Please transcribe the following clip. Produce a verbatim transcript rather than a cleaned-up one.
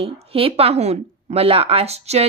हे पाहून मला आश्चर्य.